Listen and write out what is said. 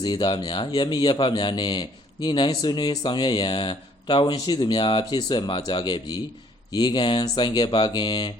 ဈေးသားများရပ်မိရပ်ဖများနှင့်ညှိနှိုင်းဆွေးနွေးဆောင်ရွက်ရန်တာဝန်ရှိသူများဖြည့်စွက်မှာကြားခဲ့ပြီးရေကန်ဆိုင်ကယ်ပါကင်။